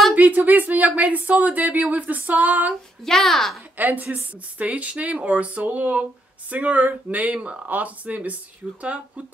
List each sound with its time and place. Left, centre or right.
0.1 s speech: right
3.0 s a child's voice: centre
3.7 s speech: right
7.3 s speech: centre
7.6 s speech: right